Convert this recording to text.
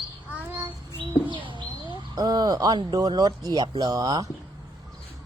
เออ อ้อนโดนรถเหยียบเหรอ?